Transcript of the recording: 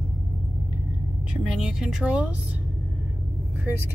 Your menu controls, cruise